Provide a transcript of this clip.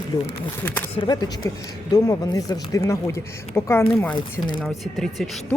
Люблю ось ці серветочки, вдома вони завжди в нагоді. Поки немає ціни на оці 30 штук.